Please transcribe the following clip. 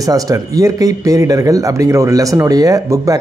Disaster, இயற்கை பேரிடர்கள் அப்படிங்கிற ஒரு லெசனுடைய புக் பேக்.